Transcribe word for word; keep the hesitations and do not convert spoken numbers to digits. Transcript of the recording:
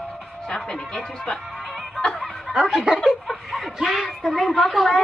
So I'm finna get you spot. Okay. Yes, the main vocalist.